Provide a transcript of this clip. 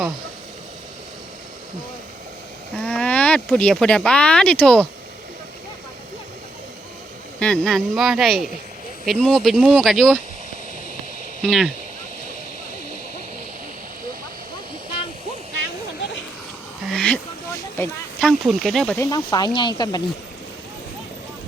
ผู้เดียวผู้เดียวบ้าที่โถ นั่นนั่นบ่ได้เป็นหมู่เป็นหมู่กันอยู่ น่ะ ไปทางพุ่นกันเด้อประเทศทางฝ่ายใหญ่กันบัดนี้